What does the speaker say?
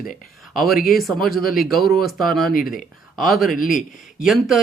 ಅವರಿಗೆ ಸಮಾಜದಲ್ಲಿ ಗೌರವ ಸ್ಥಾನ ನೀಡಿದೆ. ಆದರೆ ಇಲ್ಲಿ ಎಂಥ